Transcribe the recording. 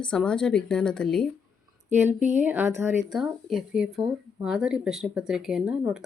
ಸಮಾಜ ವಿಜ್ಞಾನದಲ್ಲಿ LBA ಆಧಾರಿತ FA 4 ಮಾದರಿ ಪ್ರಶ್ನೆ ಪತ್ರಿಕೆಯನ್ನು ನೋಡ್ತಾ.